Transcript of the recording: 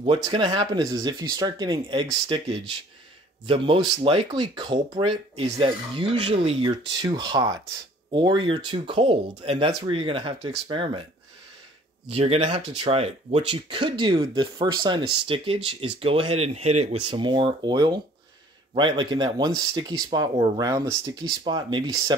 What's going to happen is if you start getting egg stickage, the most likely culprit is that usually you're too hot or you're too cold, and that's where you're going to have to experiment. You're going to have to try it. What you could do, the first sign of stickage, is go ahead and hit it with some more oil, right? Like in that one sticky spot or around the sticky spot, maybe